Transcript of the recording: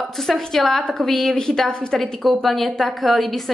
Co jsem chtěla, takový vychytávky v tady ty koupelně, tak líbí se.